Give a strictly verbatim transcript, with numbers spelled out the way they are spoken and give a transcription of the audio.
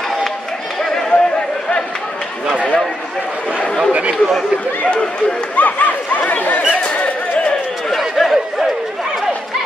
Cuidado, cuidado. No tenéis.